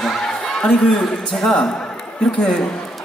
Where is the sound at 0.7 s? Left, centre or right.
Centre.